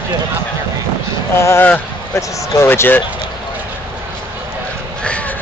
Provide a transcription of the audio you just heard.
Let's just go legit.